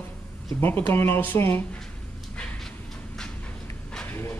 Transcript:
The bumper coming off soon.